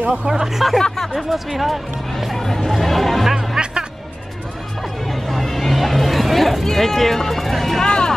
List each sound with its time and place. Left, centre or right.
0.3 s speech: centre
0.7 s speech: centre
1.1 s speech: centre
3.3 s music: centre
5.1 s a sound: centre
7.8 s vehicle: left